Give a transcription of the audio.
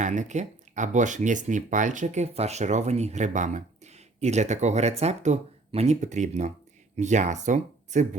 Вареники або ж м'ясні пальчики, фаршировані грибами. І для такого рецепту мені потрібно м'ясо, цибуля.